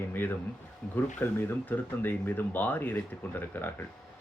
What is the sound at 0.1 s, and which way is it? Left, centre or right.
Speech, left.